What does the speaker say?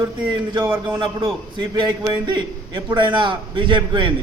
నియోజకవర్గం ఉన్నప్పుడు సిపిఐకి పోయింది, ఎప్పుడైనా బీజేపీకి పోయింది.